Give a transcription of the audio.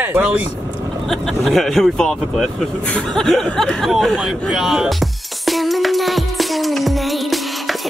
When I leave. We fall off a cliff. Oh my god. Summer night, summer night.